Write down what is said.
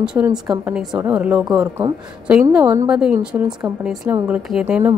Insurance கம்பெனிஸோட ஒரு logo இருக்கும். So இந்த 9 இன்சூரன்ஸ் கம்பெனிஸில் உங்களுக்கு ஏதேனும்